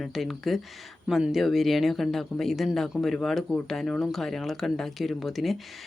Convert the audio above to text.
കേട്ടോ. എനിക്ക് മന്തിയോ ബിരിയാണിയോ ഒക്കെ ഉണ്ടാക്കുമ്പോൾ, ഇതുണ്ടാക്കുമ്പോൾ ഒരുപാട് കൂട്ടാനുകളും കാര്യങ്ങളൊക്കെ ഉണ്ടാക്കി വരുമ്പോഴത്തേന്.